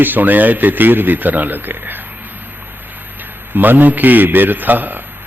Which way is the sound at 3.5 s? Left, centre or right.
Right.